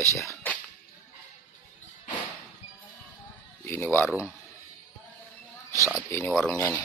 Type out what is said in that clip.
Guys ya. Ini warung. Saat ini warungnya ini.